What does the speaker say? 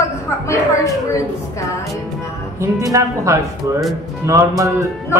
May harsh words ka, yun lang. Hindi na ako harsh word. Normal.